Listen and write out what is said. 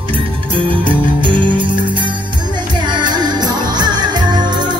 Thời gian bỏ đâu.